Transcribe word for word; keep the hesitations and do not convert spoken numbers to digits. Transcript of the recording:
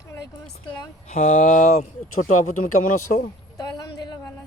ওয়ালাইকুম আসসালাম। হ্যাঁ, ছোট আপু, তুমি কেমন আছো? তো আলহামদুলিল্লাহ ভালো।